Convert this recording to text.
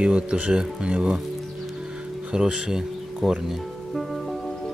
И вот уже у него хорошие корни.